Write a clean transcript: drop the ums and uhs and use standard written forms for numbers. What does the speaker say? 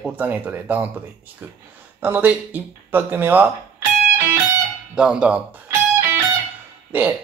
Alternate で down up で弾く。なので、1拍目は down down up。で、